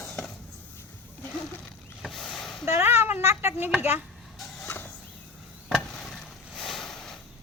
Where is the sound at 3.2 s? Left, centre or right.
Right.